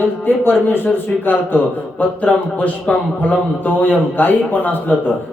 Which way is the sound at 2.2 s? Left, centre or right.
Left.